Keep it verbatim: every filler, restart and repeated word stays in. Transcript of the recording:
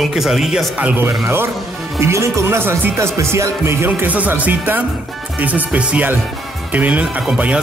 Son quesadillas al gobernador y vienen con una salsita especial. Me dijeron que esa salsita es especial, que vienen acompañadas.